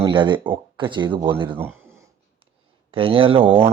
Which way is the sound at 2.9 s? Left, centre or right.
Right.